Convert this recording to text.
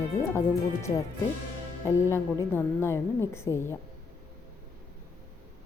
അതും കൂടി ചേർത്ത് എല്ലാം കൂടി നന്നായി ഒന്ന് മിക്സ് ചെയ്യുക.